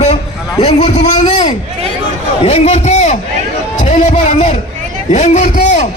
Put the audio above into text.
ఏం గుర్తు మనది? ఏం గుర్తు? చేయలేపారు అందరు. ఏం గుర్తు?